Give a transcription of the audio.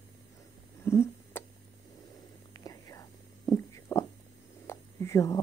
Hm? Ja, ja. Ja. Ja.